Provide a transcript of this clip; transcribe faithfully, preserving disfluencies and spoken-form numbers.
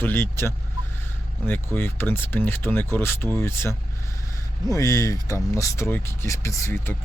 Століття, якою, в принципі, ніхто не користується. Ну і там настройки якісь підсвіток.